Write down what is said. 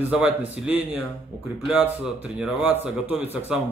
Население, укрепляться, тренироваться, готовиться к самым